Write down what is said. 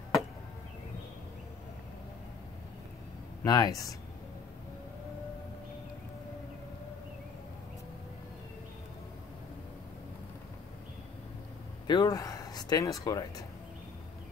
Nice. Pure stannous chloride.